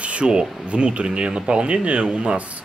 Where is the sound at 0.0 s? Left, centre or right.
Right.